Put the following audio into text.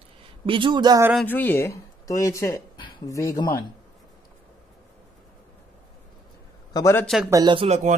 બીજું ઉદાહરણ જોઈએ તો એ છે વેગમાન. ખબર જ છે કે પહેલા શું લખવાનું?